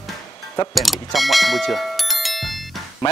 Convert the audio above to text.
Rất bền bỉ trong mọi môi trường. Máy.